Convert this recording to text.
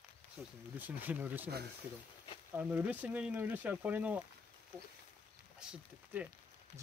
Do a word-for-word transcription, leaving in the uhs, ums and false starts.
そうですね、漆塗りの漆なんですけど、あの漆塗りの漆はこれの、こう、走ってって。